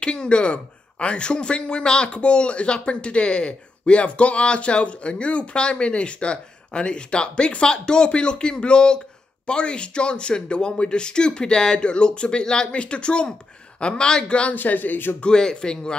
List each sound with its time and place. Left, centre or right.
0.0 s speech: left
14.5 s a man's voice: left
15.1 s speech: left